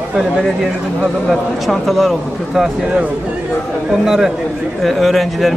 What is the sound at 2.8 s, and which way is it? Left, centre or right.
Speech, right.